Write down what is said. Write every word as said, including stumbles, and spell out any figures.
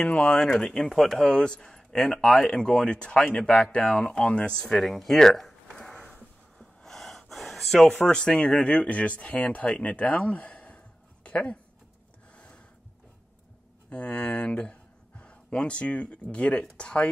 inline or the input hose, and I am going to tighten it back down on this fitting here. So first thing you're gonna do is just hand tighten it down. Okay. And once you get it tight,